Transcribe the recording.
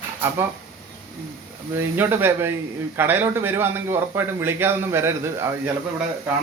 അപ്പോൾ ഇങ്ങോട്ട് കടയിലോട്ട് വരുവാണെങ്കിൽ ഉറപ്പായിട്ടും വിളിക്കാതൊന്നും വരരുത്. ചിലപ്പോൾ ഇവിടെ.